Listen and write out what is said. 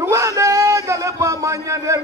Wale gale ba ma ɲɛ.